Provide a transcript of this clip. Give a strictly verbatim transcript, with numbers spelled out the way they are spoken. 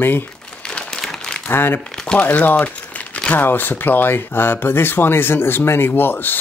And a, quite a large power supply, uh, but this one isn't as many watts.